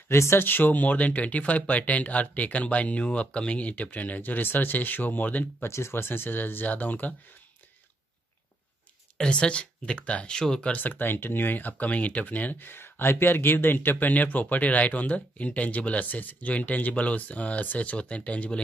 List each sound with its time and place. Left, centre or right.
0.1 s speech: left
0.5 s speech: left
5.6 s speech: left
9.2 s speech: centre
10.3 s speech: centre
10.7 s speech: left
12.6 s speech: left